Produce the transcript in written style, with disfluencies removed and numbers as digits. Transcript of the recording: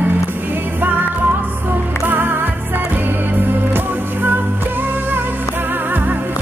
Én választok pár zenét, hogyha kell egy tánc.